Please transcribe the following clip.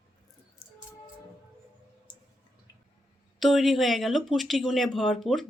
তৈরি হয়ে গেল পুষ্টিগুণে ভরপুর।